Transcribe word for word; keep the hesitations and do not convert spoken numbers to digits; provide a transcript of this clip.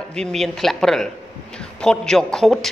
វាមានធ្លាក់ព្រិល។ Put your coat.